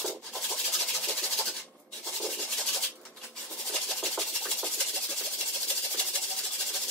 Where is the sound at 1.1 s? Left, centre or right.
Centre.